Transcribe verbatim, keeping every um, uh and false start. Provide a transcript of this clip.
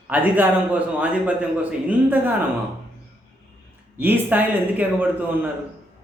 అధికారం కోసం, ఆధిపత్యం కోసం ఇంతగానమా? ఈ స్థాయిలో ఎందుకు ఎగబడుతూ ఉన్నారు?